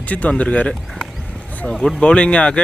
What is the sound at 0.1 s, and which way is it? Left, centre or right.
Speech, left.